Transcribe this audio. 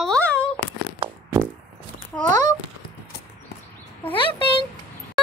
Hello? Hello? What happened?